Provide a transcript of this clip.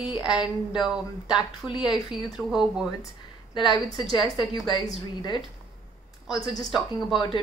And tactfully, I feel, through her words, that I would suggest that you guys read it. Also, just talking about it